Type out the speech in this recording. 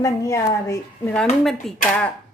Nangyari, maraming mantika.